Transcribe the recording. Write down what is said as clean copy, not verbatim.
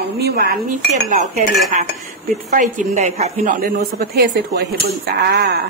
มีหวานมีเค็มแล้วแค่นี้ค่ะ ปิดไฟกินได้ค่ะพี่น้อง เดี๋ยวหนูสิไปเทใส่ถ้วยให้เบิ่งจ้า